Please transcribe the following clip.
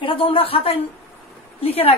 এটা তোমরা খাতায় লিখে রাখবে।